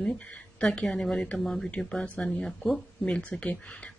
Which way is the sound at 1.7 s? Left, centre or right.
Centre.